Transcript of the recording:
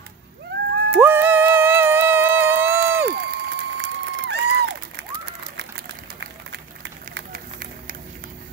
Woo!